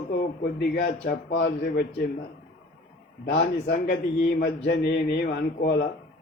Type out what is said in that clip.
కొద్దిగా చెప్పాల్సి వచ్చిందని. దాని సంగతి ఈ మధ్య నేనేం అనుకోలా.